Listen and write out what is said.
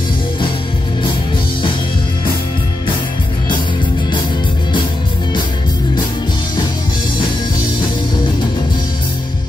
(no speech)